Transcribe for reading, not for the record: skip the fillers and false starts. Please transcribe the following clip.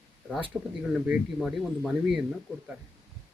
ರಾಷ್ಟ್ರಪತಿಗಳನ್ನ ಭೇಟಿ ಮಾಡಿ ಒಂದು ಮನವಿಯನ್ನು ಕೊಡ್ತಾರೆ.